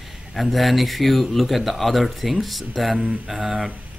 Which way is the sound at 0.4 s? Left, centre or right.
Centre.